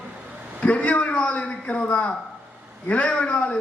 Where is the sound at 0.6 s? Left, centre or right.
Left.